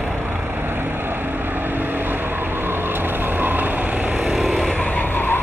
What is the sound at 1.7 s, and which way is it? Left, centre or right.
Vehicle, right.